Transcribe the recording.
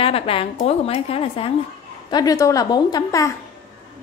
Bạc đạn cối của máy khá là sáng này. Có Rito là 4.3.